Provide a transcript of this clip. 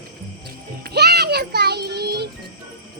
Hello guys.